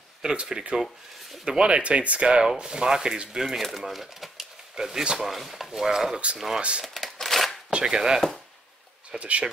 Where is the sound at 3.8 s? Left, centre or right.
Centre.